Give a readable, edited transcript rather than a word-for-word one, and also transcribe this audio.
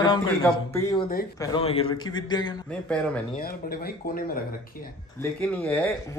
की कप्पी वो देख पैरों में गिर रखी विद्या के। नहीं पैरों में नहीं यार बड़े भाई, कोने में रख रखी है। लेकिन ये है।